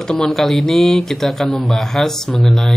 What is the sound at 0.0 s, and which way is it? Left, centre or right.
Speech, centre.